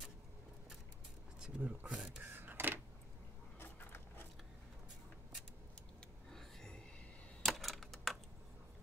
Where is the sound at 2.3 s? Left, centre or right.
Right.